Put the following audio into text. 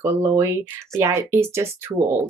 But yeah, it's just too old.